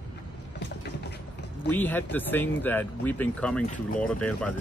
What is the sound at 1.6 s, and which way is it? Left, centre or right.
Speech, centre.